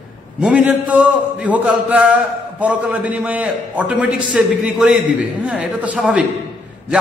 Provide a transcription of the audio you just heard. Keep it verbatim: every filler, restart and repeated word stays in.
মুমিনের তো ইহকালটা পরকালের বিনিময়ে অটোমেটিক সে বিক্রি করেই দিবে, হ্যাঁ, এটা তো স্বাভাবিক। যে।